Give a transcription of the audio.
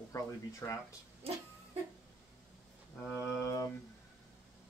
Will probably be trapped.